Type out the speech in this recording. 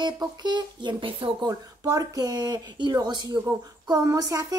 ¿Por qué? Y empezó con ¿por qué? Y luego siguió con ¿cómo se hace?